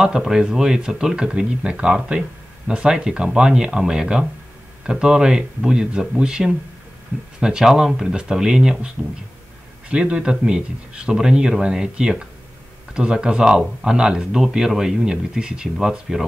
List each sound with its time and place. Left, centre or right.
0.0 s speech: centre